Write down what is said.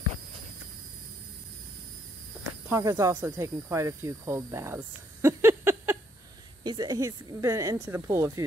Tonka's also taken quite a few cold baths. He's been into the pool a few